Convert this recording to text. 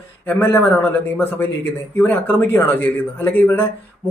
MLA-മാരാണല്ലോ നിയമസഭയിൽ ഇരിക്കുന്നത്. ഇവരെ ആക്രമിക്കുകയാണോ ജയിലിൽ നിന്ന്? അല്ലെങ്കിൽ ഇവരുടെ